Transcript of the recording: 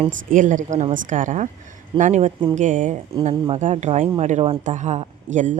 Friends, ಎಲ್ಲರಿಗೂ ನಮಸ್ಕಾರ. ನಾನಿವತ್ತು ನಿಮಗೆ ನನ್ನ ಮಗ ಡ್ರಾಯಿಂಗ್ ಮಾಡಿರುವಂತಹ ಎಲ್ಲ.